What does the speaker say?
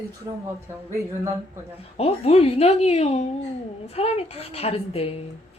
되게 두려운 것 같아요. 왜 유난꾸냐. 어, 뭘 유난이에요. 사람이 다 다른데.